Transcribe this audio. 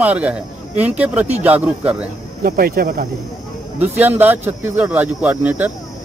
मार्ग है, इनके प्रति जागरूक कर रहे हैं। अपना परिचय बता दीजिए। दुष्यंत दास, छत्तीसगढ़ राज्य कोऑर्डिनेटर।